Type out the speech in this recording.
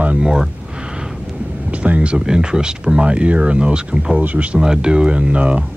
Find more things of interest for my ear in those composers than I do in